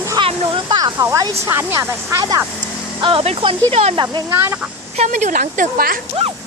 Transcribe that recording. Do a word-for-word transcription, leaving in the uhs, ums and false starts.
แพมรู้หรือเปล่าคะว่าดิฉันเนี่ยไม่ใช่แบบ เออเป็นคนที่เดินแบบง่ายๆนะคะ แพมมันอยู่หลังตึกปะ